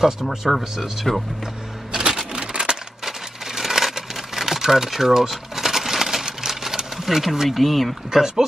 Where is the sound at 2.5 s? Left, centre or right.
Right.